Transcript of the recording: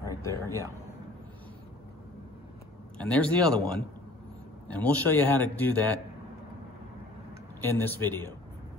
Right there, yeah. And there's the other one. And we'll show you how to do that in this video.